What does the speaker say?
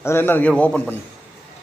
அதில் என்ன இருக்கு? ஓப்பன் பண்ணு.